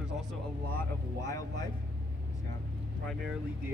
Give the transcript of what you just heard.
There's also a lot of wildlife. It's got primarily deer.